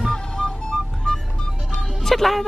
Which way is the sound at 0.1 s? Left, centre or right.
Centre.